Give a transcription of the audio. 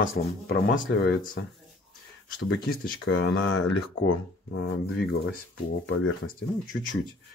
Маслом промасливается, чтобы кисточка, она легко двигалась по поверхности. Ну, чуть-чуть.